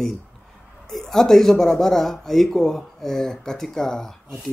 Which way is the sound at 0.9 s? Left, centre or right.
Centre.